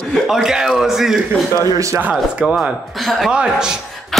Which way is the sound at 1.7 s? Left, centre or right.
Right.